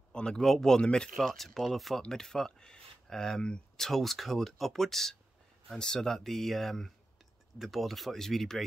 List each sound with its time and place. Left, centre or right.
0.1 s speech: centre
1.2 s speech: centre